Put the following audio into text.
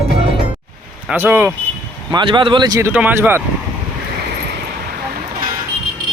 আসো, মাছ ভাত বলেছি, দুটো মাছ ভাত।